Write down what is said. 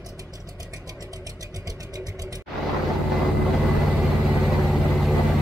(no speech)